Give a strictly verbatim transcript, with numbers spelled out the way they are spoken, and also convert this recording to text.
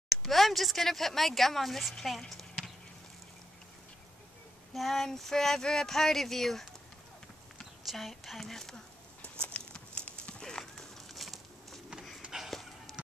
Well, I'm just gonna put my gum on this plant. Now I'm forever a part of you, giant pineapple.